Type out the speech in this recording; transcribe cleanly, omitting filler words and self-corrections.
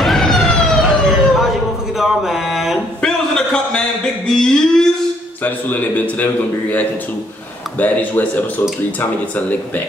How's your motherfucking dog, man? Bills in the cup, man. Big B's. Slightly Soul in it, but today we're gonna be reacting to Baddies West episode 3. Tommie gets a lick back.